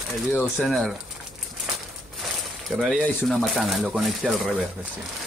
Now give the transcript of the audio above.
El diodo Zener, que en realidad hice una macana, lo conecté al revés recién.